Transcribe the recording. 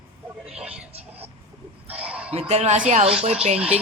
મિત્તલ માસી, આવું કોઈ પેઇન્ટિંગ.